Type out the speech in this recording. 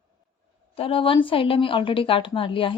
तर वन साईडला मी ऑलरेडी गाठ मारली आहे.